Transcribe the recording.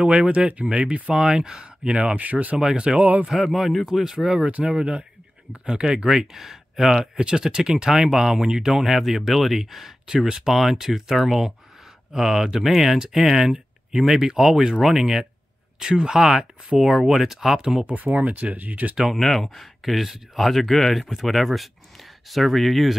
Away with it. You may be fine. You know, I'm sure somebody can say, oh, I've had my Nuclias forever. It's never done. Okay, great. It's just a ticking time bomb when you don't have the ability to respond to thermal demands, and you may be always running it too hot for what its optimal performance is. You just don't know, because odds are good with whatever server you're using.